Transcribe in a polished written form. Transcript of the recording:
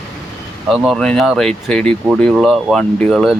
അതെന്ന് പറഞ്ഞു കഴിഞ്ഞാൽ റൈറ്റ് സൈഡിൽ കൂടിയുള്ള വണ്ടികൾ.